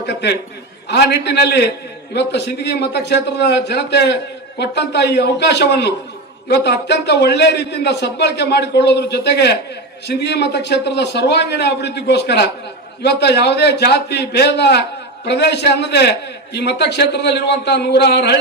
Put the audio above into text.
ಅಂತೇಳಿ. ಆ ನಿಟ್ಟಿನಲ್ಲಿ ಇವತ್ತು ಸಿಂದಗಿ ಮತಕ್ಷೇತ್ರದ ಜನತೆ ಕೊಟ್ಟಂತ ಈ ಅವಕಾಶವನ್ನು ಇವತ್ತು ಅತ್ಯಂತ ಒಳ್ಳೆ ರೀತಿಯಿಂದ ಸದ್ಬಳಕೆ ಮಾಡಿಕೊಳ್ಳೋದ್ರ ಜೊತೆಗೆ ಸಿಂದಗಿ ಮತಕ್ಷೇತ್ರದ ಸರ್ವಾಂಗೀಣ ಅಭಿವೃದ್ಧಿಗೋಸ್ಕರ ಇವತ್ತು ಯಾವುದೇ ಜಾತಿ ಭೇದ ಪ್ರದೇಶ ಅನ್ನದೇ ಈ ಮತಕ್ಷೇತ್ರದಲ್ಲಿರುವಂತಹ 106.